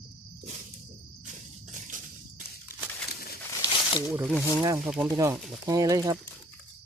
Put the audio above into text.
โอ้ดอกนี้ให้งามครับผมพี่น้องดอกง่ายเลยครับ